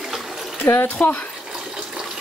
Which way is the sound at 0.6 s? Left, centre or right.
Left.